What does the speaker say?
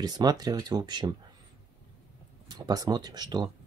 Присматривать, в общем. Посмотрим, что